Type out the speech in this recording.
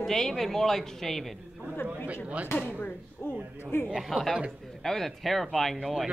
David, more like Shavid. I'm gonna beat your teddy bear. Ooh, damn. Yeah, that was a terrifying noise.